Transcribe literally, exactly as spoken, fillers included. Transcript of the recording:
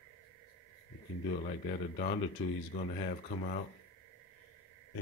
You can do it like that. A Donda two he's gonna have come out.